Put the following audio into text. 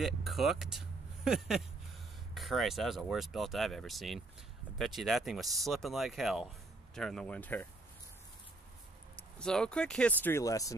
Cooked. Christ, that was the worst belt I've ever seen. I bet you that thing was slipping like hell during the winter. So, a quick history lesson.